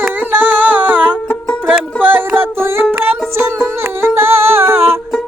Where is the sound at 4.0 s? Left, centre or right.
Right.